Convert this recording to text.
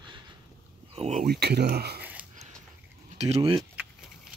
What we could do to it.